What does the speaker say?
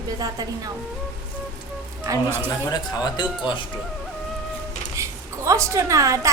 তাড়াতাড়ি নাও। আর রান্না করে খাওয়াতেও কষ্ট। কষ্ট না।